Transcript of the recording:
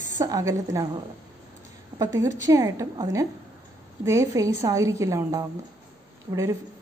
അകലത്തിലാണുള്ളത്. അപ്പോൾ തീർച്ചയായിട്ടും അതിന് ഇതേ ഫേസ് ആയിരിക്കില്ല ഉണ്ടാവുന്നത്. ഇവിടെ ഒരു